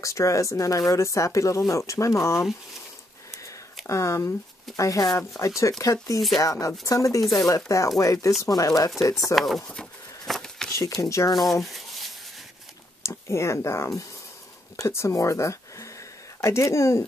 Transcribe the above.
Extras, and then I wrote a sappy little note to my mom. I cut these out. Now some of these I left that way. This one I left it so she can journal and put some more of the, I didn't